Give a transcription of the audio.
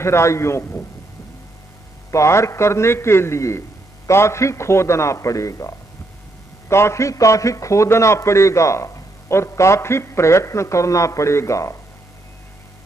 गहराइयों को पार करने के लिए काफी खोदना पड़ेगा, काफी काफी खोदना पड़ेगा और काफी प्रयत्न करना पड़ेगा।